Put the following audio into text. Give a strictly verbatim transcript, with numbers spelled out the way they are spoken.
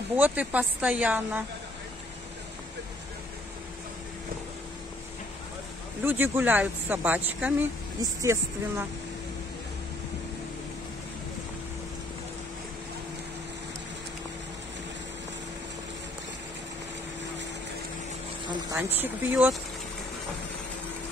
Работы постоянно. Люди гуляют с собачками, естественно. Фонтанчик бьет.